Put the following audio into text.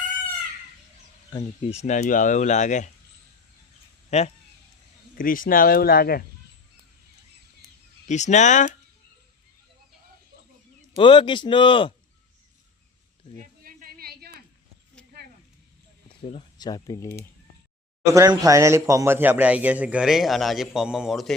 અને કૃષ્ણા હજુ આવે એવું લાગે. હે કૃષ્ણ આવે એવું લાગે. કૃષ્ણા, ઓ કૃષ્ણુ, ચલો ચા પી લઈએ. તો ફ્રેન્ડ, ફાઇનલી ફોર્મમાંથી આપણે આવી ગયા છે ઘરે અને આજે ફોર્મમાં મોડું થઈ.